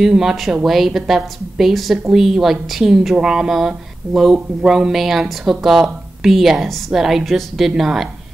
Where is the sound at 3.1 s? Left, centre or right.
Centre.